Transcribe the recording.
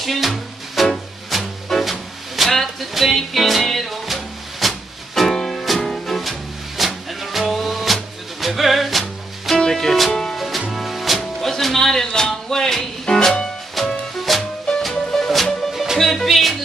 I got to thinking it over, and the road to the river Thank you. Was a mighty long way. It could be.